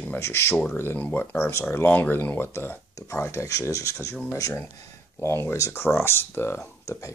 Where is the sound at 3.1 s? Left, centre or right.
Left.